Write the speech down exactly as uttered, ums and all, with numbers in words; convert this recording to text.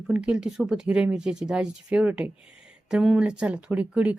पण केली ती सोबत हिरव्या मिरच्याची, दाजीची फेवरेट आहे. तर मग म्हणलं चला थोडी कढी.